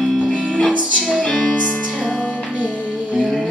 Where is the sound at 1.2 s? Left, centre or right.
Left.